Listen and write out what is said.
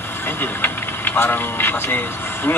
Hindi naman. Parang kasi, yun.